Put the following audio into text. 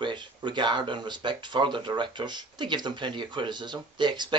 Great regard and respect for the directors. They give them plenty of criticism. They expect